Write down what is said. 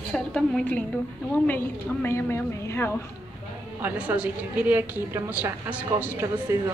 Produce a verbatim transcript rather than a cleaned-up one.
Sério, tá muito lindo. Eu amei, amei, amei, amei, real. Olha só, gente, virei aqui pra mostrar as costas pra vocês, ó.